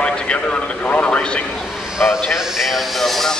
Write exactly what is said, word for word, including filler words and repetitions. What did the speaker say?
Together under the Corona Racing uh, tent, and uh, we're not.